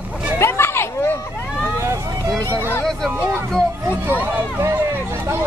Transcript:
¡Ven, vale! Se les agradece mucho, mucho. A ustedes, estamos.